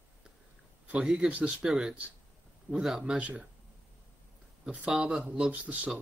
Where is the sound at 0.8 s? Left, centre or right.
Centre.